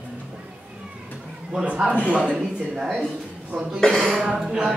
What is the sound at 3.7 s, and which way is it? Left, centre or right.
Speech, centre.